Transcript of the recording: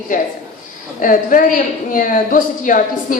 Йдеться. Двері досить якісні.